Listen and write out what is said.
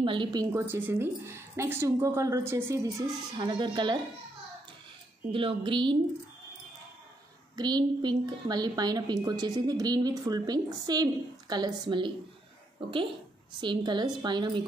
మళ్ళీ పింక్ వచ్చేసింది. నెక్స్ట్ ఇంకో కలర్ వచ్చేసి this is another colour. ఇందులో green, green pink, మళ్ళీ పైన పింక్ వచ్చేసింది. Green with full pink, same colours మళ్ళీ. Okay, same colours పైన మీకు.